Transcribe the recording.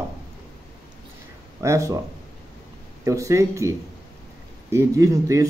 Olha só. Eu sei que ele diz no texto.